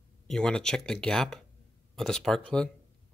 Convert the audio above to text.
You want to check the gap of the spark plug.